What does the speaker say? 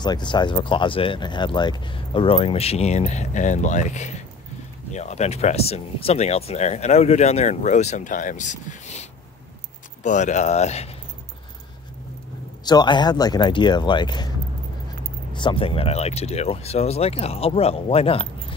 Like the size of a closet, and I had like a rowing machine and like, you know, a bench press and something else in there. And I would go down there and row sometimes. But so I had like an idea of like something that I like to do. So I was like, oh, I'll row. Why not?